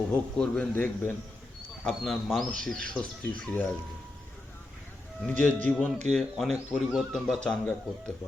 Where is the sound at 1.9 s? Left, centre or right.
Centre.